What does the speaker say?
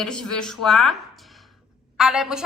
Pierś wyszła, ale musiałam.